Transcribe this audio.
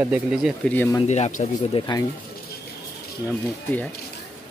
देख लीजिए, फिर ये मंदिर आप सभी को दिखाएंगे। यह मूर्ति है।